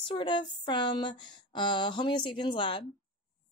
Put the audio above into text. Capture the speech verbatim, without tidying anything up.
Sort of from uh, Homo Sapiens Lab.